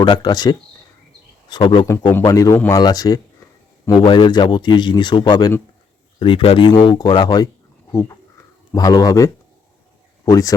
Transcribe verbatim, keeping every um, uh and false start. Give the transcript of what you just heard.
Product আছে, সব রকম কোম্পানিরও মাল আছে। মোবাইলের যাবতীয় জিনিসও পাবেন, রিপেয়ারিংও করা হয় খুব ভালোভাবে পরিষেবা।